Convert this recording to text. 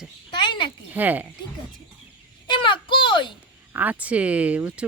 তাই নাকি? হ্যাঁ। ঠিক আছে। এ মা কই? আছে, উঁচু।